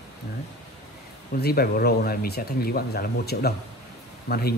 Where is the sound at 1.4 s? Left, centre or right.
Left.